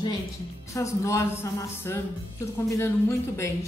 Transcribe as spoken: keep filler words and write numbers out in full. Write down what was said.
Gente, essas nozes, essa maçã, tudo combinando muito bem.